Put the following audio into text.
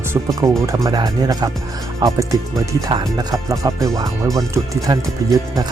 super glue ธรรมดาเนี่ยนะครับ เอาไปติดไว้ที่ฐานนะครับ แล้วก็ไปวางไว้บนจุดที่ท่านจะไปยึดนะ